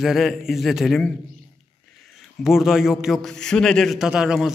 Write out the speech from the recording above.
Sizlere izletelim. Burada yok yok. Şu nedir Tatar Ramazan?